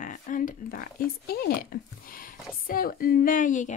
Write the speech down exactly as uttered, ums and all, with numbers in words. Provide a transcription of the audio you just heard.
And that is it. So there you go.